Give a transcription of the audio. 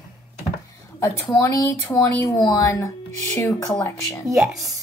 A 2021 shoe collection. Yes.